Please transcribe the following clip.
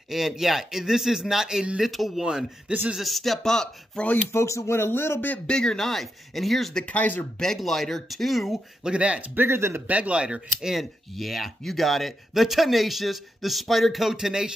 And yeah, this is not a little one. This is a step up for all you folks that want a little bit bigger knife. And here's the Kizer Begleiter 2. Look at that. It's bigger than the Begleiter. And yeah, you got it. The Tenacious, the Spyderco Tenacious.